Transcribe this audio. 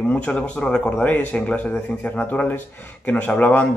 Muchos de vosotros recordaréis en clases de ciencias naturales que nos hablaban.